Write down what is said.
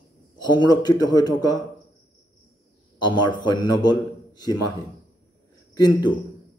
সংৰক্ষিত হৈ থকা আমাৰ সৈন্যবল সীমাহীন। কিন্তু।